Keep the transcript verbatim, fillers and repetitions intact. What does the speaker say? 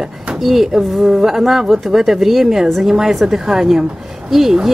И в, она вот в это время занимается дыханием. И